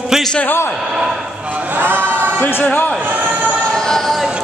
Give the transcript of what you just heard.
Please say hi. Please say hi.